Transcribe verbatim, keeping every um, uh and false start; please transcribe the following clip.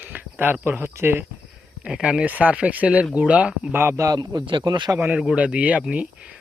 তারপর হচ্ছে এখানে সার্ফ এক্সেলের গুঁড়া বা বা যে কোনো সাবানের গুঁড়া দিয়ে আপনি।